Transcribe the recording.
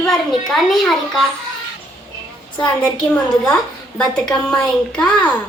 Varnika, Niharika. So అందరికీ ముందుగా బతుకమ్మ ఇంకా.